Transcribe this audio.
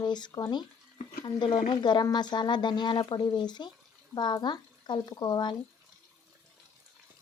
వేసుకొని అందులోనే గరం మసాలా, ధనియాల పొడి వేసి బాగా కలుపుకోవాలి.